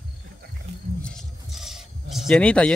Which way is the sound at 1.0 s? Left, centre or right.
Centre.